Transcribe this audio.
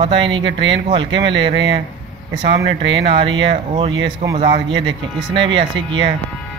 पता ही नहीं कि ट्रेन को हल्के में ले रहे हैं कि सामने ट्रेन आ रही है और ये इसको मजाक, ये देखें इसने भी ऐसे किया है।